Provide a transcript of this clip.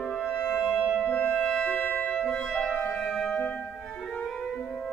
(no speech)